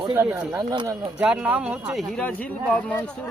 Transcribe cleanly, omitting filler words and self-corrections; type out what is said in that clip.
যার নাম হচ্ছে হীরাঝিল বা মনসুর।